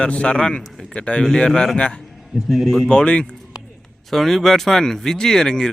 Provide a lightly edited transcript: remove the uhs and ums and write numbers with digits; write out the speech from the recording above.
சரண் விக்கெட்டாகி வெளியேறாருங்க. Good bowling. So new batsman Vijay இறங்கி.